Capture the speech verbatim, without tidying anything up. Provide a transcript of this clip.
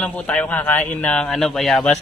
Lang po tayo kakain ng ano, bayabas.